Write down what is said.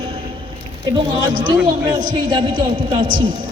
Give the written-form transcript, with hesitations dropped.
এবং আজকেও আমরা সেই দাবিতে অটুট আছি।